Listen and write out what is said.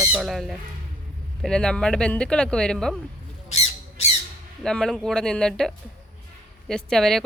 ഉള്ളതല്ലേ. പിന്നെ നമ്മുടെ ബന്ധുക്കളൊക്കെ വരുമ്പം നമ്മളും കൂടെ നിന്നിട്ട് ജസ്റ്റ് അവരെ.